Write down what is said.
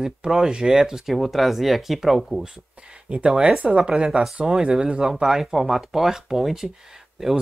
E projetos que eu vou trazer aqui para o curso. Então, essas apresentações, eles vão estar em formato PowerPoint.